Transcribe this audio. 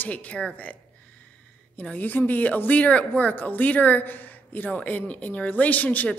Take care of it. You can be a leader at work, a leader, in your relationships.